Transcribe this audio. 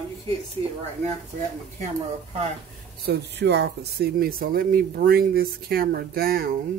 You can't see it right now because I got my camera up high so that you all could see me. So let me bring this camera down.